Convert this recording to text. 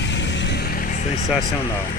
Sensacional.